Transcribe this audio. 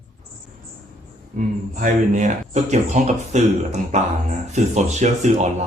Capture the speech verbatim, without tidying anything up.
อืมไพ่ใบเนี้ยก็เกี่ยวข้องกับสื่อต่างๆนะสื่อโซเชียลสื่อออนไลน์